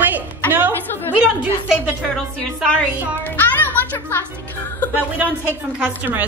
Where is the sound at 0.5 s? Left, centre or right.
Right.